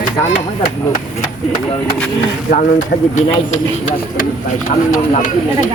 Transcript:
জানো হয় না লালন সাজি বিনাই করি সিরাজ করি পাই সামনে লাভ।